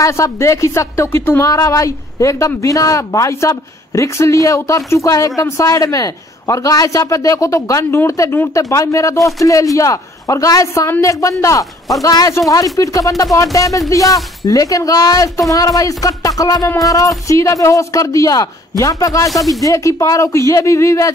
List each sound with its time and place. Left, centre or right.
0.0 s speech: left
19.3 s speech: centre
19.6 s speech: left